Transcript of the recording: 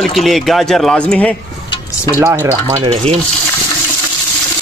के लिए गाजर लाजमी है। बिस्मिल्लाहिर्रहमानिर्रहीम।